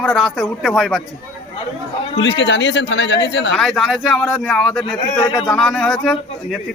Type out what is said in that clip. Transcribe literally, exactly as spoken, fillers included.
আমরা রাস্তায় উঠতে ভয় পাচ্ছি। পুলিশকে জানিয়েছেন? থানায় জানিয়েছেন? থানায় জানিয়েছে, আমরা আমাদের নেতৃত্বকে জানানো হয়েছে, নেতৃত্ব।